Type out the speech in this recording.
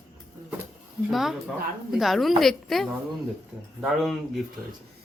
বাহ, দারুণ দেখতে। দারুণ দেখতে, দারুণ গিফট হয়েছে।